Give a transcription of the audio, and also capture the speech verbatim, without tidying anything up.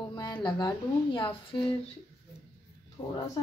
मैं लगा लूँ या फिर थोड़ा सा।